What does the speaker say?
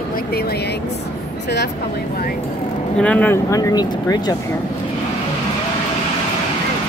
Like they lay eggs, so that's probably why. And underneath the bridge up here.